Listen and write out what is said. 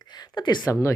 Та ти со мною.